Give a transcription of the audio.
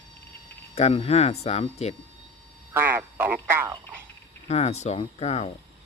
กัน537 529 529